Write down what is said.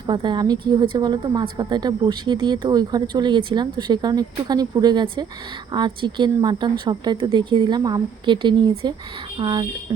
পাতায় আমি কি হয়েছে বলো তো, মাছ পাতাটা বসিয়ে দিয়ে তো ওই ঘরে চলে গেছিলাম, তো সেই কারণে একটুখানি পুড়ে গেছে। আর চিকেন মাটন সবটাই তো দেখিয়ে দিলাম, আম কেটে নিয়েছে। আর।